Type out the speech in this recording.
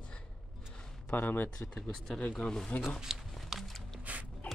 Parametry tego starego, a nowego.